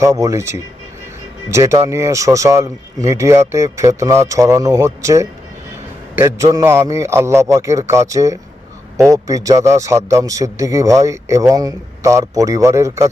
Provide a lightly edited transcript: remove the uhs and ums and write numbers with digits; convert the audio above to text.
বলেছি, যেটা নিয়ে সোশ্যাল মিডিয়াতে ফেতনা ছড়ানো হচ্ছে। এর জন্য আমি আল্লাহ পাকের কাছে ও পীরজাদা সাদ্দাম সিদ্দিকী ভাই এবং তার পরিবারের কাছে।